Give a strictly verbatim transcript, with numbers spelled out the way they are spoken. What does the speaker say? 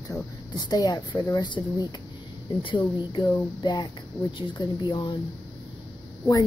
To stay at for the rest of the week until we go back, which is gonna be on Wednesday.